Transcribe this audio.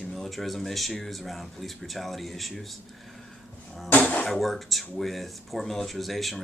Militarism issues, around police brutality issues. I worked with Port Militarization.